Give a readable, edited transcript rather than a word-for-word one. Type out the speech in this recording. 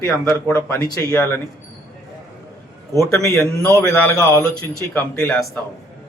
అందరు కూడా పని చెయ్యాలని కూటమి ఎన్నో విధాలుగా ఆలోచించి కమిటీలు వేస్తా ఉంది.